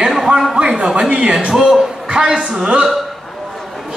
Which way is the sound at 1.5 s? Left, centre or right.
Right.